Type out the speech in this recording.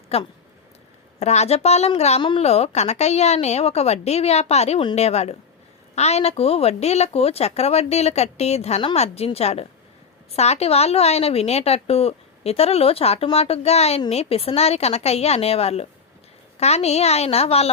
రాజపాలెం గ్రామంలో కనకయ్య అనే ఒక వడ్డీ వ్యాపారి ఉండేవాడు. ఆయనకు వడ్డీలకు చక్రవడ్డీలు కట్టి ధనం ఆర్జించాడు. సాటి వాళ్ళు ఆయన వినేటట్టు, ఇతరులు చాటుమాటుగా ఆయన్ని పిసినారి కనకయ్య అనేవాళ్ళు. కానీ ఆయన వాళ్ళ